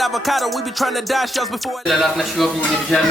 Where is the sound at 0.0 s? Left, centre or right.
Centre.